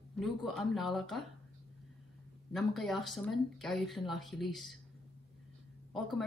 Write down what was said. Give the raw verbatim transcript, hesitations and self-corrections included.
Nugu amnalaqa namqiyarsaman kayullanlaarhilis. Welcome.